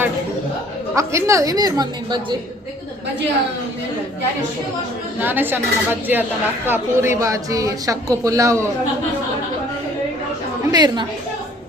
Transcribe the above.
ಇನ್ನ ಇನ್ನೇನು ಮಂದಿ ಬಜ್ಜಿ? ನಾನೇ ಚೆನ್ನ ಬಜ್ಜಿ ಆತನ ಅಕ್ಕ ಪೂರಿ ಬಾಜಿ, ಶಕ್ಕು ಪುಲಾವು. ಎಂತ ಇರ್ನ?